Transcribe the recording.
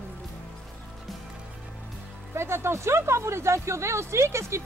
Faites attention quand vous les incurvez aussi, qu'est-ce qui